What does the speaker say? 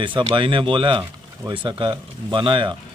जैसा भाई ने बोला वैसा का बनाया।